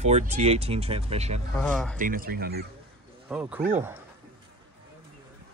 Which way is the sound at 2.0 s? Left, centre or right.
Right.